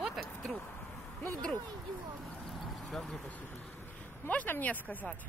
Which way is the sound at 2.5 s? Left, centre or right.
Centre.